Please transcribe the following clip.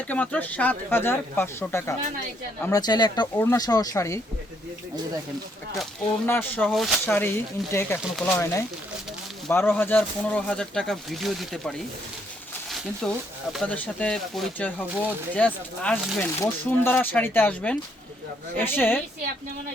মাত্র 7500 টাকা। আমরা চাইলে একটা ওড়না সহ শাড়ি, এই যে দেখেন একটা ওড়না সহ শাড়ি ইনটেক এখনো খোলা হয় নাই, 12,000 15,000 টাকা ভিডিও দিতে পারি, কিন্তু আপনাদের সাথে পরিচয় হব। জাস্ট আসবেন বসুন্ধরা শাড়িতে আসবেন, এসে।